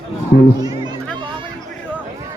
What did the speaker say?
Hello.